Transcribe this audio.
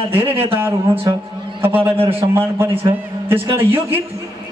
धेरै नेताहरू हुनुहुन्छ, तपाईँलाई मेरो सम्मान पनि छ। त्यसकारण यो गीत।